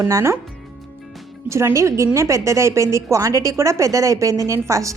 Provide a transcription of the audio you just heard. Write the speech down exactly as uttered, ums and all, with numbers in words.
ఉన్నాను. చూడండి, గిన్నె పెద్దది అయిపోయింది, క్వాంటిటీ కూడా పెద్దది అయిపోయింది. నేను ఫస్ట్.